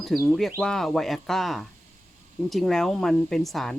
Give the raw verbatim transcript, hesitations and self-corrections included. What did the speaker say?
ถึงเรียกว่าไวอากร้า จริงๆแล้วมันเป็นสาร